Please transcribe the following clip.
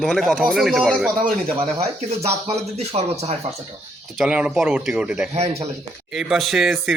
হলে কথা বলে নিতে পারবে। কথা বলে নিতে পারে ভাই, কিন্তু জাত মানে যদি সর্বোচ্চ হাই পার্সেন্ট। তো চলেন আমরা পরবর্তী গরুটি দেখি। হ্যাঁ ইনশাআল্লাহ। এই পাশে।